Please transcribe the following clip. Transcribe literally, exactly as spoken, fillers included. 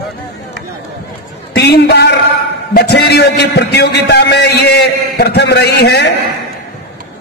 तीन बार बछेरियों की प्रतियोगिता में ये प्रथम रही है।